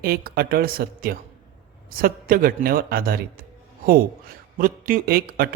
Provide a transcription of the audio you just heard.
एक अटळ सत्य, सत्य घटनेवर आधारित. हो, मृत्यू एक अटळ.